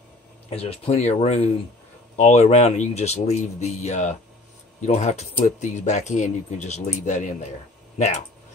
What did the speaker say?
is there's plenty of room all the way around, and you can just leave the, you don't have to flip these back in. You can just leave that in there. Now,